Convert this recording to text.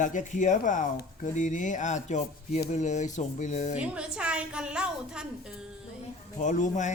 อยากจะเคลียร์เปล่าคดีนี้จบเคลียร์ไปเลยส่งไปเลย หญิงหรือชายกันเล่าท่านเอ๋ย พอรู้ไหม